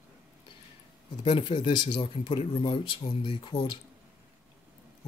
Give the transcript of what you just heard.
But the benefit of this is I can put it remote on the quad.